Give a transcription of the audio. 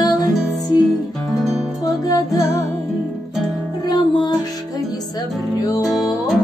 Тихо, погадай, ромашка не соврет.